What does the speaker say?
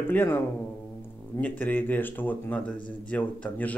Плена. Некоторые говорят, что вот надо делать там.